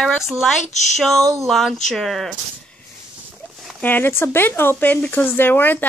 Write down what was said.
Light Show Launcher. And it's a bit open because there weren't